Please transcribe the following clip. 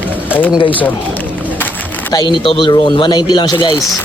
Ayun guys, oh. Tayo ni Toblerone. 190 lang siya guys.